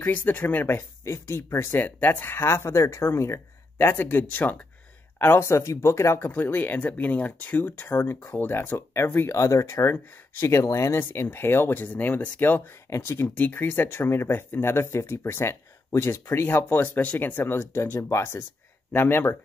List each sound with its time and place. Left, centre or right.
0.0 s speech: left
9.4 s speech: left